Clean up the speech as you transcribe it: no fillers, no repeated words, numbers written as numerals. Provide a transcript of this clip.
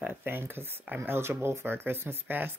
That thing because I'm eligible for a Christmas pass.